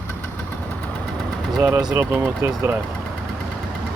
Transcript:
Зараз зробимо тест-драйв.